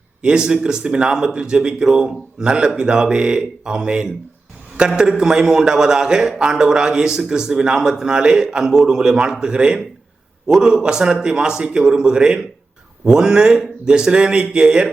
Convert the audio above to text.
இயேசு கிறிஸ்துவின் நாமத்தில் ஜெபிக்கிறோம் நல்ல பிதாவே, ஆமேன். கர்த்தருக்கு மகிமை உண்டாவதாக. ஆண்டவராக இயேசு கிறிஸ்துவின் நாமத்தினாலே அன்போடு உங்களை வாழ்த்துகிறேன். ஒரு வசனத்தை வாசிக்க விரும்புகிறேன். 1 தெசலோனிக்கேயர்.